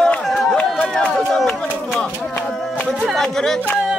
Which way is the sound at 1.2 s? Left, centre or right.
Centre.